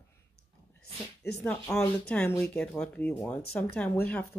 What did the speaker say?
So it's not all the time we get what we want. Sometimes we have to.